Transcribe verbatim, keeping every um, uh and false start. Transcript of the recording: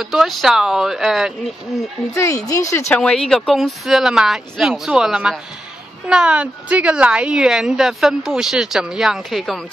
多少？呃，你你你这已经是成为一个公司了吗？运作了吗？那这个来源的分布是怎么样？可以跟我们。